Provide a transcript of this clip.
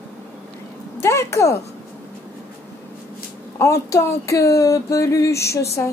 D'accord. En tant que peluche, ça